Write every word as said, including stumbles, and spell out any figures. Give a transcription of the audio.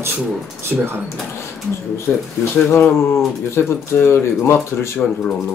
치고 집에 가는 길. 요새 요새 사람 요새 분들이 음악 들을 시간이 별로 없는.